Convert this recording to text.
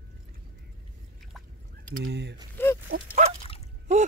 นี่